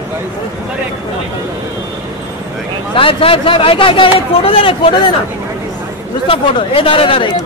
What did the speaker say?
साहेब साहेब साहेब, ऐका ऐका, एक फोटो दे ना, एक फोटो दे ना, नुसता फोटो. ए दारे दारे.